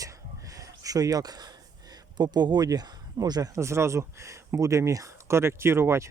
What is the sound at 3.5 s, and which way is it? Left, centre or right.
Speech, right.